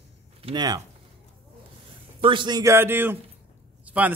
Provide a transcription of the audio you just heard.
Now, first thing you gotta do is find the